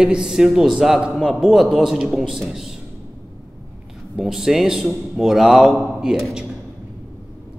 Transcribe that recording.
Deve ser dosado com uma boa dose de bom senso. Bom senso, moral e ética.